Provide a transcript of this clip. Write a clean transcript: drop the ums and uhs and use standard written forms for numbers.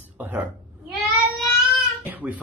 Or her. We